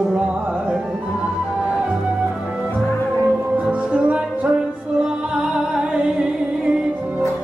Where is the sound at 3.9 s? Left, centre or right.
Centre.